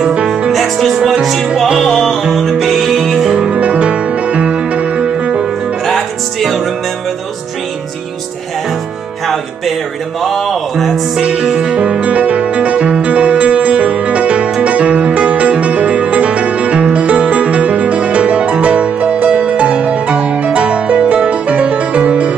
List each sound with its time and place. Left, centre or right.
0.0 s music: right
0.5 s music: centre
3.3 s music: centre
3.5 s music: right
5.9 s music: centre
10.2 s music: centre
11.2 s music: right